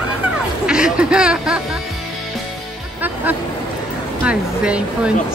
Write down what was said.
Mas é infantil.